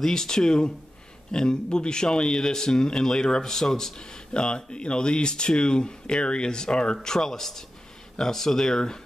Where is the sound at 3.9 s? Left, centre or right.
Left.